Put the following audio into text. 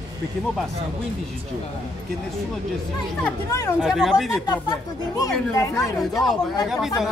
Perché mo passano 15 giorni che nessuno gestisce. Ma infatti noi non siamo contenti affatto di niente, noi non siamo contenti. Capito?